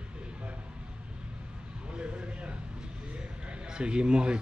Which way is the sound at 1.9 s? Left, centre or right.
Right.